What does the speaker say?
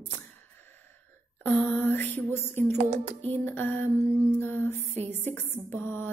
He was enrolled in physics, but